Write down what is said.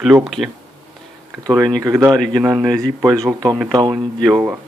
Клепки, которые никогда оригинальная Zippo из желтого металла не делала.